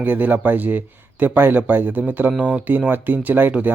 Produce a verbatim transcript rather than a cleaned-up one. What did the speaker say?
दिला पाहिजे ते पाहिलं पाहिजे. तर मित्रांनो, तीन वा तीनची लाईट होती.